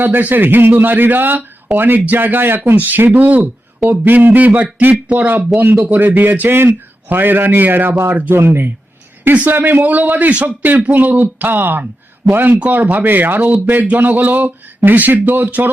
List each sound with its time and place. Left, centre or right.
0.0 s a man's voice: right
8.1 s a man's voice: right
8.4 s a man's voice: right
9.2 s a man's voice: right